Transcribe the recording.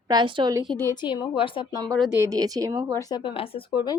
প্রাইসটাও লিখে দিয়েছি, ইমো হোয়াটসঅ্যাপ নাম্বারও দিয়ে দিয়েছি। ইমো হোয়াটসঅ্যাপে মেসেজ করবেন।